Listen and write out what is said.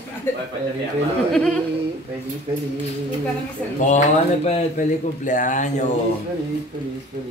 Feliz, feliz, feliz. Póngale pues el feliz cumpleaños. Feliz, feliz, feliz.